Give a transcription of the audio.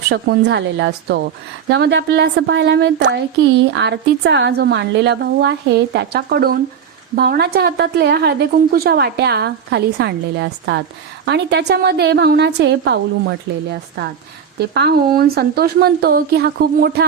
अपशकून झालेला असतो, ज्यामध्ये आपल्याला असं पाहायला मिळतंय की आरतीचा जो मानलेला भाऊ आहे त्याच्याकडून भावनाच्या हातातल्या हळदी कुंकूच्या वाट्या खाली सांडलेल्या असतात आणि त्याच्यामध्ये भावनाचे पाऊल उमटलेले असतात. ते पाहून संतोष म्हणतो की हा खूप मोठा.